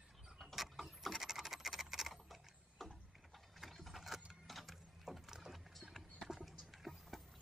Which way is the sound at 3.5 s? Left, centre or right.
Centre.